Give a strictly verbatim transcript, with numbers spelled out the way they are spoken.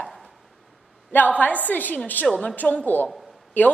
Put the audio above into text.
了凡四训》是我们中国有。